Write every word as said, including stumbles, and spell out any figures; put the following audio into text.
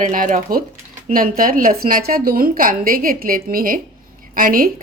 करणार आहोत. नंतर लसणाच्या दोन कांदे घेतलेत मी हे आणि.